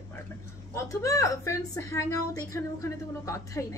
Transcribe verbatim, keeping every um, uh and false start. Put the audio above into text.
পারবেন, অথবা friends hang out এখানে ওখানে তো কোনো কথাই নাই।